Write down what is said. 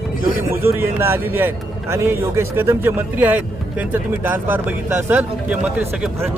जेवढी मजुरी यांना आलेली आहे. आणि योगेश कदम जे मंत्री आहेत, त्यांचं तुम्ही डान्स बार बघितला असेल, ते मंत्री सगळे भ्रष्ट.